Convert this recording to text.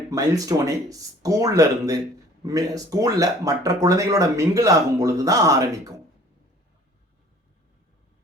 மைல்ஸ்டோனே ஸ்கூல்ல இருந்து, ஸ்கூல்ல மற்ற குழந்தைகளோட மிங்கிள் ஆகும் பொழுது தான் ஆரம்பிக்கும்.